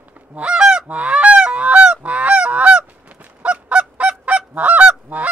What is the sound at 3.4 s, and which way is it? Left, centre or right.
Honk, right.